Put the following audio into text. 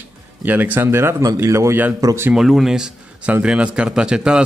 y Alexander Arnold. Y luego ya el próximo lunes saldrían las cartas chetadas.